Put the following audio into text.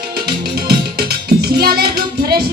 শিয়ালের রূপ ধরে।